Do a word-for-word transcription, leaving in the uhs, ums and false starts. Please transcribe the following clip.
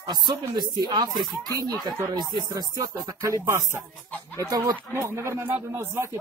Особенностей Африки, Кении, которая здесь растет, это калебаса. Это вот, ну, наверное, надо назвать.